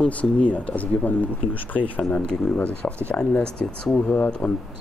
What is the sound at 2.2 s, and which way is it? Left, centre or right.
Speech, left.